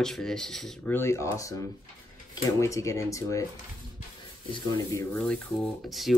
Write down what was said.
Much for this. This is really awesome. Can't wait to get into it. It's going to be really cool. Let's see.